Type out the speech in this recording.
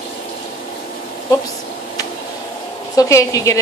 Whoops. It's okay if you get